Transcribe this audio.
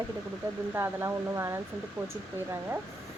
கிட்ட கொடுக்க பிருந்தா அதெல்லாம் ஒன்றும் வேணாம்னு சொல்லிட்டு கோச்சிட்டு போயிடுறாங்க.